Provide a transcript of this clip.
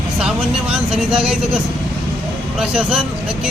सामान्य माणसाने जगायचं कसं? प्रशासन नक्की.